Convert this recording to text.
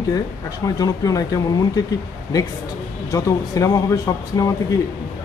একসময় জনপ্রিয় নায়িকা মুনমুনকে কি নেক্সট যত সিনেমা হবে সব সিনেমাতে কি?